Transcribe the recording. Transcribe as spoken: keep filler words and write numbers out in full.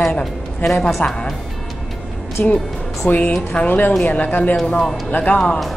แบบให้ได้ภาษา ที่คุยทั้งเรื่องเรียนแล้วก็เรื่องนอก แล้วก็